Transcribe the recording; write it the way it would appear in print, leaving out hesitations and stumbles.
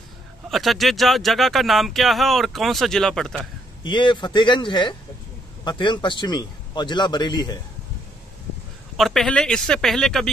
अच्छा, ये जगह का नाम क्या है और कौन सा जिला पड़ता है? ये फतेहगंज है, फतेहगंज पश्चिमी, और जिला बरेली है। और पहले, इससे पहले कभी